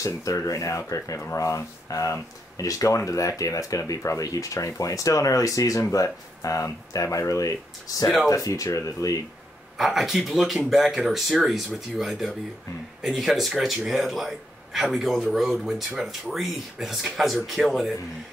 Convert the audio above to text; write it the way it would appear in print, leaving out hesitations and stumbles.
Sitting third right now, correct me if I'm wrong. And just going into that game, that's going to be probably a huge turning point. It's still an early season, but that might really set up the future of the league. I keep looking back at our series with UIW, and you kind of scratch your head like, how do we go on the road, win 2 out of 3? Man, those guys are killing it.